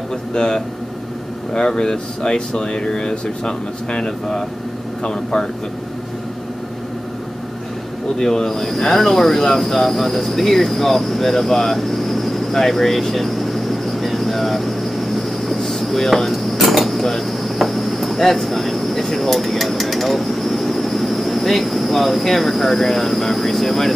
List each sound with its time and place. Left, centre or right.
0.3 s speech: left
8.2 s speech: centre